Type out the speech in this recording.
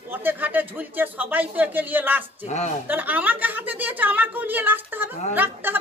পথে ঘাটে ঝুলছে, সবাই তো একে নিয়ে লাসছে, তাহলে আমাকে হাতে দিয়েছে, আমাকেও নিয়ে লাসতে হবে, রাখতে হবে।